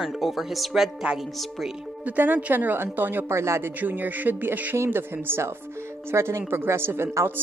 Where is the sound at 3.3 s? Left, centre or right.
Right.